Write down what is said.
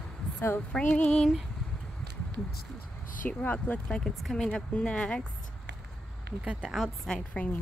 So framing, sheetrock looks like it's coming up next. We've got the outside framing.